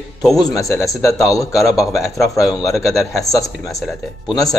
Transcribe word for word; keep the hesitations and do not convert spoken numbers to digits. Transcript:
Tovuz məsələsi də Dağlıq Qarabağ və ətraf rayonları qədər həssas bir məsələdir. Buna səbəb